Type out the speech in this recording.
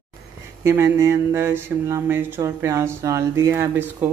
ये मैंने अंदर शिमला मिर्च और प्याज डाल दिया है। अब इसको।